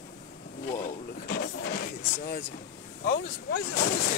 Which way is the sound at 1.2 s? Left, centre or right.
Left.